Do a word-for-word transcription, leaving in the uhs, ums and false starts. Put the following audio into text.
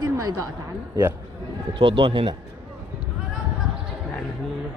الميضاء تعالى. يلا تتوضون هنا. لا.